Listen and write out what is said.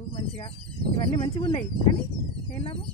మంచిగా ఇవన్నీ మంచిగా ఉన్నాయి. కానీ ఏం లాభం?